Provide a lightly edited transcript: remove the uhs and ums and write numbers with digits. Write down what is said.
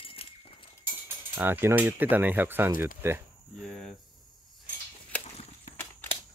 あ、昨日言ってたね、130って。 Yes.